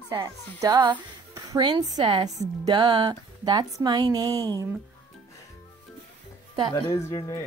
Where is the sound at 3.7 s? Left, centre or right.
Right.